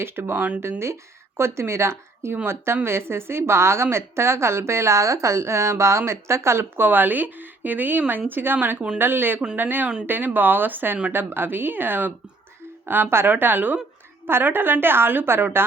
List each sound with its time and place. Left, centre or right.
0.0 s a woman's voice: right
6.7 s a woman's voice: right